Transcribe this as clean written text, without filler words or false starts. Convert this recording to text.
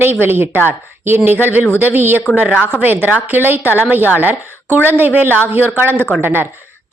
வெளியிட்டார். இந்நிகழ்வில் உதவி இயக்குநர் ராகவேந்திரா, கிளை தலைமையாளர் குழந்தைவேல் ஆகியோர் கலந்து கொண்டனர்.